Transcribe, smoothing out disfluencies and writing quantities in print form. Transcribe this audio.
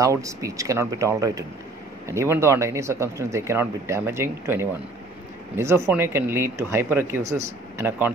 Loud speech cannot be tolerated, and even though under any circumstance they cannot be damaging to anyone. Misophonia can lead to hyperacusis and a